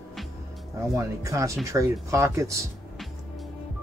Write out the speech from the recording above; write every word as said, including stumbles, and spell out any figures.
I don't want any concentrated pockets.